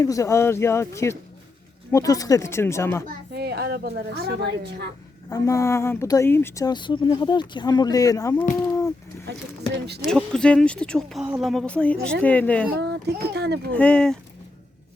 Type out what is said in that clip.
Güzel ağır yağ, kir. Motosiklet içinmiş ama. Hey, arabalara şeylere. Ama bu da iyiymiş Cansu. Bu ne kadar ki hamur leğeni. Aman. Ay çok güzelmiş. Çok güzelmiş de çok pahalı ama baksana 70 TL. Ama tek bir tane bu. He.